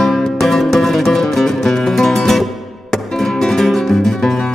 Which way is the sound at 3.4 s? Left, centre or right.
Centre.